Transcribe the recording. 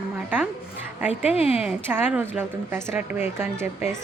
అనమాట. అయితే చాలా రోజులు అవుతుంది పెసరట్టు వేయక అని చెప్పేసి.